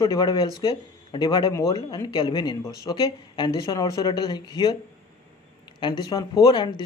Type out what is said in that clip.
Divided by L square divided by mole and Kelvin inverse. Okay, and this one also written here, and this one 4 and this.